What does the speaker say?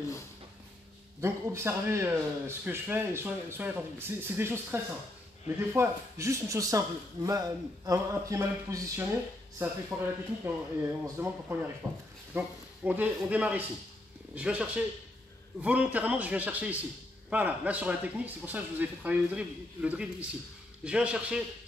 Donc observez ce que je fais et soyez attentifs. C'est des choses très simples. Mais des fois, juste une chose simple, un pied mal positionné, ça fait foirer la technique et on se demande pourquoi on n'y arrive pas. Donc on démarre ici. Je viens chercher, volontairement, je viens chercher ici. Pas là, là sur la technique, c'est pour ça que je vous ai fait travailler le dribble ici. Je viens chercher.